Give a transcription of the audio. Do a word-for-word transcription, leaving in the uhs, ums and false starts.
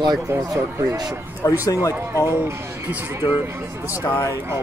Life forms are creation. Are you saying like all pieces of dirt, the sky, all